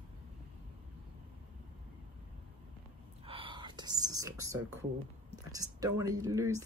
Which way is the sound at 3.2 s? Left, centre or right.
Centre.